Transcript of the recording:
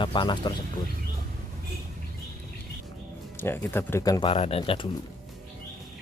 Panas tersebut. Ya, kita berikan parannya dulu.